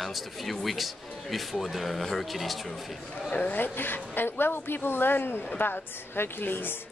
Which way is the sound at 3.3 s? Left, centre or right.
Left.